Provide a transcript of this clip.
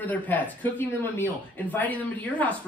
Their pets, cooking them a meal, inviting them to your house for